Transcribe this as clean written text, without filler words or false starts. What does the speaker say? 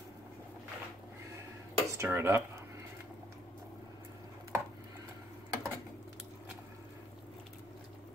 Stir it up.